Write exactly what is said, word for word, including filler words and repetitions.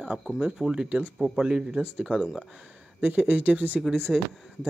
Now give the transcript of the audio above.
आपको मैं full details, properly details दिखा दूंगा। देखिए H D F C securities है।